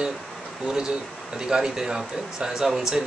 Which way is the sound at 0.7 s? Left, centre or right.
Centre.